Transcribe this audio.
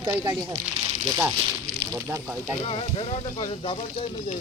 કઈ કાઢી હે? જોતા બધા કઈ કાઢી.